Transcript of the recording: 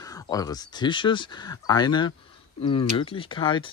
eures Tisches eine Möglichkeit,